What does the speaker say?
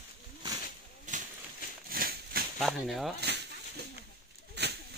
Pab heev na.